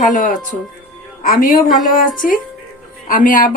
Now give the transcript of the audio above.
ভালো আছো। আমিও ভালো আছি। আমি আবার।